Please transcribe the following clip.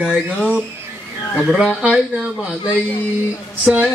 Gay ngam, kamra ai na ma lei sa.